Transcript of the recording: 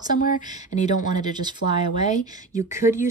Somewhere and you don't want it to just fly away, you could use